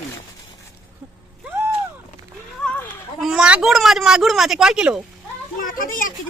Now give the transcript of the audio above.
মাগুর মাছ, মাগুর মাছ কয় কিলো?